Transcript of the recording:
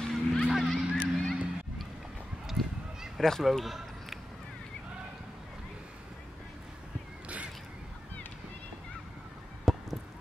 Rechtsboven.